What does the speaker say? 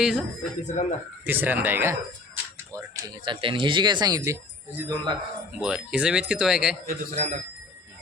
हिचं? तिसऱ्यांदा. तिसऱ्यांदा आहे का? बरं, ठीक आहे, चालतंय. आणि हिची काय सांगितली? त्याची 2 लाख. बरं, हिचं वेत किती आहे काय? हे दुसऱ्यांदा.